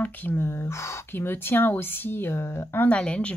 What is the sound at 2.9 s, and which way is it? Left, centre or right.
Speech, centre.